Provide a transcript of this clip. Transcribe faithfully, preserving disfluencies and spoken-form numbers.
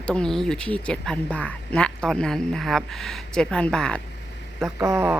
ตรงนี้อยู่ที่ เจ็ดพัน บาทณตอนนั้นนะครับ เจ็ดพัน บาท แล้วก็